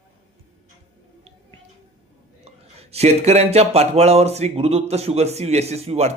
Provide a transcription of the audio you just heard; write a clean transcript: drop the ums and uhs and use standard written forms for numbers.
शेतकऱ्यांच्या पाठबळावर श्री गुरुदत्त शुगर्सची यशस्वी.